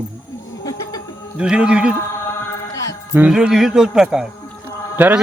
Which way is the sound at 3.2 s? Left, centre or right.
Centre.